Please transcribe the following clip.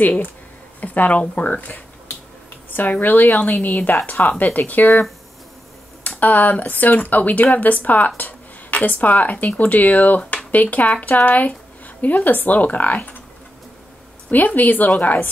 See if that'll work. So I really only need that top bit to cure. We do have this pot. This pot, I think we'll do big cacti. We have this little guy. We have these little guys.